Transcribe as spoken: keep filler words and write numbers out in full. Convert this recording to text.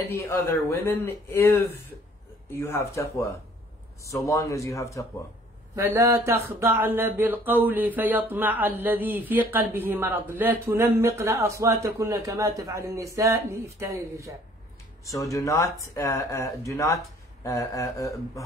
Any other women if you have taqwa, so long as you have taqwa. فلا تخضعن بالقول فيطمع الذي في قلبه مرض. لا تنمقن أصواتكن كما تفعل النساء لإفتان الرجال. So do not uh, uh, do not uh, uh, uh,